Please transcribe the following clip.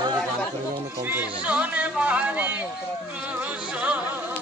ଭୀଷଣ ଭାରି।